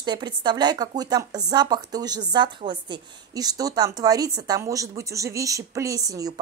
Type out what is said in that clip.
Я представляю, какой там запах той же затхлости и что там творится. Там, может быть, уже вещи плесенью.